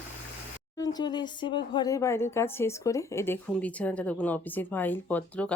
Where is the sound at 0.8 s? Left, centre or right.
Centre.